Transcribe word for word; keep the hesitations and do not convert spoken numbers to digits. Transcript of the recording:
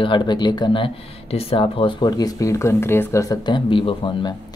Heart पे click करना है, जिससे आप हॉटस्पॉट की स्पीड को इंक्रीज़ कर सकते हैं वीवो फ़ोन में।